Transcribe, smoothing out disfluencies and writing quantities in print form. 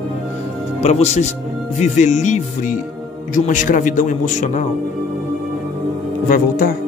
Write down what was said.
Para você viver livre de uma escravidão emocional? Vai voltar?